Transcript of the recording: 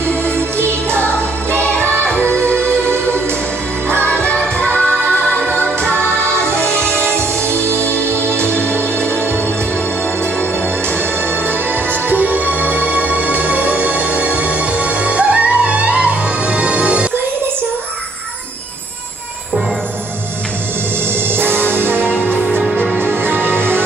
と出会うあなたのために。聞こえるでしょ？